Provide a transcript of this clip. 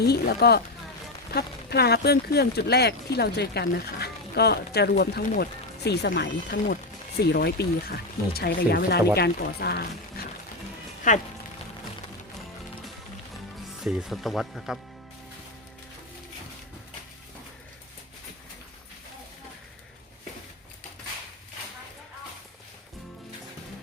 แล้วก็ พระพลาเปื้องเครื่องจุดแรกที่เราเจอกันนะคะ ก็จะรวมทั้งหมด 4 สมัยทั้งหมด 400 ปีค่ะ ที่ใช้ระยะเวลาในการก่อสร้างค่ะ ค่ะ 4 ศตวรรษนะครับ